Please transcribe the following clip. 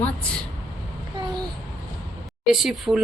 মাছ বেশি ফুল।